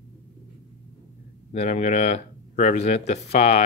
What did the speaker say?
Then I'm going to represent the phi.